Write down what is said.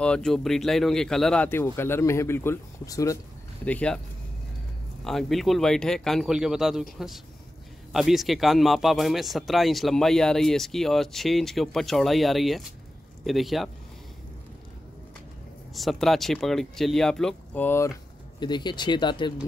और जो ब्रीड लाइनों के कलर आते हैं वो कलर में है, बिल्कुल खूबसूरत। देखिए आप, आँख बिल्कुल वाइट है। कान खोल के बता दूँ बस, अभी इसके कान मापा हुआ में 17 इंच लंबाई आ रही है इसकी और 6 इंच के ऊपर चौड़ाई आ रही है। ये देखिए आप, 17 6 पकड़ के चलिए आप लोग। और ये देखिए 6 दांते।